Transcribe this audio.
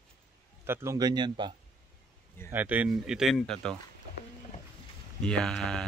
Tatlong ganyan pa. Yeah. Ah, ito yun, ito. Yan.